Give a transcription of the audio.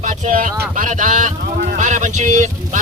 5, 12 10, 12 25.